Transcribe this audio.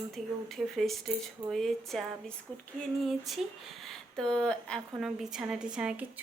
থেকে উঠে ফ্রেশ ট্রেশ হয়ে চা বিস্কুট খেয়ে নিয়েছি। তো এখনও বিছানা টিছানা কিচ্ছু।